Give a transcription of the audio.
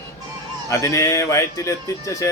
അതിനെ വയറ്റിലെത്തിച്ച.